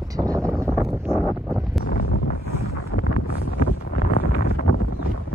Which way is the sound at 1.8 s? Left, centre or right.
Left.